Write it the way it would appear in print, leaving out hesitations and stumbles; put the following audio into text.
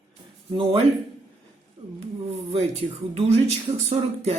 0 в этих дужечках 45.